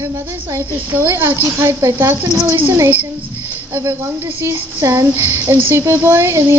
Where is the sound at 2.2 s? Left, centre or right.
Right.